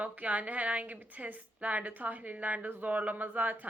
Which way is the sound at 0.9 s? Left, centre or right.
Right.